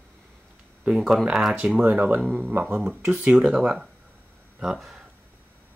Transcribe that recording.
Tuy nhiên con A90 nó vẫn mỏng hơn một chút xíu đấy các bạn. Đó.